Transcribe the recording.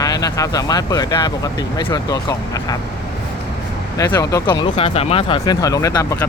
นะครับ สามารถเปิดได้ปกติไม่ชนตัวกล่องนะครับ ในส่วนของตัวกล่องลูกค้าสามารถถอดขึ้นถอดลงได้ตามปก